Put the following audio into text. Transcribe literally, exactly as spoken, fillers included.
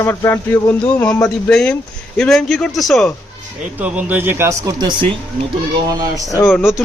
আমার প্রাণপ্রিয় বন্ধু মোহাম্মদ ইব্রাহিম। ইব্রাহিম, কি করতেছো? এই তো বন্ধু, এই যে কাজ করতেছি, নতুন গহনা আসছে। ও, নতুন।